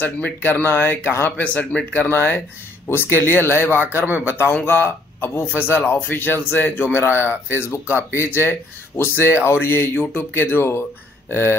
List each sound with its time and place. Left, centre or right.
0.0 s speech: left
1.4 s speech: centre; by 11.5 s left